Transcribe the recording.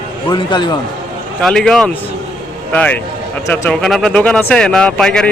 বলুন কালীগঞ্জ। কালীগঞ্জ, তাই? আচ্ছা আচ্ছা, ওখানে আপনার দোকান আছে না পাইকারি?